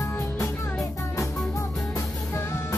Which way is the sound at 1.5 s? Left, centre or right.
Left.